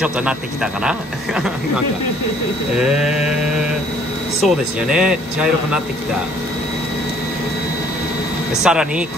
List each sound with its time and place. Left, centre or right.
0.8 s speech: centre
2.8 s a sound: centre
4.4 s speech: centre
8.6 s speech: centre